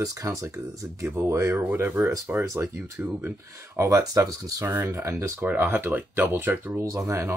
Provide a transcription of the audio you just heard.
This counts like as a giveaway or whatever as far as like YouTube and all that stuff is concerned, and Discord. I'll have to like double check the rules on that and all.